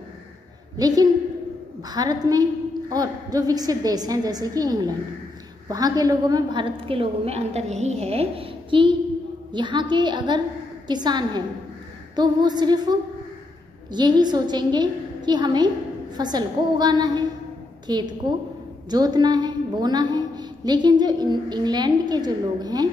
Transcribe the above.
लेकिन भारत में और जो विकसित देश हैं जैसे कि इंग्लैंड, वहाँ के लोगों में भारत के लोगों में अंतर यही है कि यहाँ के अगर किसान हैं तो वो सिर्फ यही सोचेंगे कि हमें फसल को उगाना है, खेत को जोतना है, बोना है। लेकिन जो इंग्लैंड के जो लोग हैं।